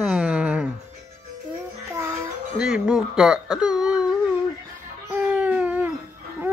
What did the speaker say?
Buka. Dibuka. Aduh.